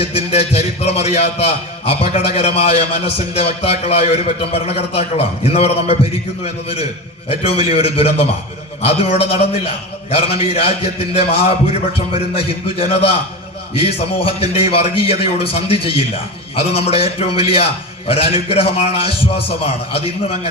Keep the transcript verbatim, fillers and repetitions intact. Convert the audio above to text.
രാജ്യത്തിന്റെ ചരിത്രമറിയാത്ത അപകടകരമായ മനസ്സിന്റെ വക്താക്കളായ ഒരു പറ്റം ഭരണകർത്താക്കളാണ് ഇന്നവർ നമ്മെ ഭരിക്കുന്നു എന്നതൊരു ഏറ്റവും വലിയൊരു ദുരന്തമാണ്. അതും ഇവിടെ നടന്നില്ല. കാരണം ഈ രാജ്യത്തിന്റെ മഹാഭൂരിപക്ഷം വരുന്ന ഹിന്ദു ജനത ഈ സമൂഹത്തിന്റെ ഈ വർഗീയതയോട് സന്ധി ചെയ്യില്ല. അത് നമ്മുടെ ഏറ്റവും വലിയ ഒരനുഗ്രഹമാണ്, ആശ്വാസമാണ്. അതിന്നും അങ്ങനെ.